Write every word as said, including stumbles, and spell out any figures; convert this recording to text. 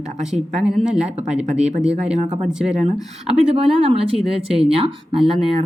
പക്ഷേ ഇപ്പം അങ്ങനെയൊന്നുമല്ല, ഇപ്പം പതിയെ പതിയെ പതിയെ കാര്യങ്ങളൊക്കെ പഠിച്ച് വരാണ്. അപ്പോൾ ഇതുപോലെ നമ്മൾ ചെയ്ത് വെച്ച് കഴിഞ്ഞാൽ നല്ല നേർ.